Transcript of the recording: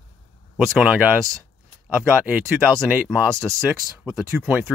What's going on, guys? I've got a 2008 Mazda 6 with a 2.3